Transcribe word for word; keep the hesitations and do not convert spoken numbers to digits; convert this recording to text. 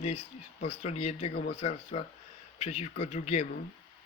Po stronie jednego mocarstwa przeciwko drugiemu.